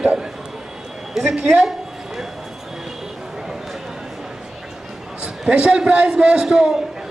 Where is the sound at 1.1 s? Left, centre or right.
Centre.